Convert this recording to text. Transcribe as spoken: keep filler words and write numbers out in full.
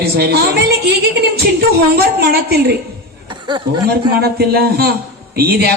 ಸರಿ. ಆಮೇಲೆ ಈಗೀಗ ನಿಮ್ ಚಿಂಟು ಹೋಮ್ವರ್ಕ್ ಮಾಡತ್ತಿಲ್ರಿ. ಹೋಮ್ವರ್ಕ್ ಮಾಡತ್ತಿಲ್ಲ? ಹಾ. ಇದ್.